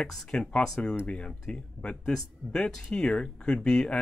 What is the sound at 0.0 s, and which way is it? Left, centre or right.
Speech, centre.